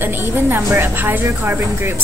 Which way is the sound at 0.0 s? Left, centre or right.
Right.